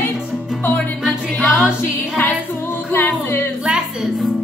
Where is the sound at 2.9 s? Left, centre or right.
Left.